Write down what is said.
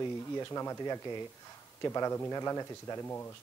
Y es una materia que para dominarla necesitaremos.